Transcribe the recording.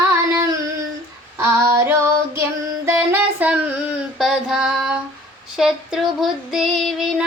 ఆరోగ్యం ధన సంపద శత్రుబుద్ధి.